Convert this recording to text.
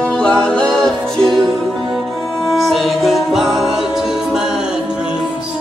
I left you. Say goodbye to my dreams.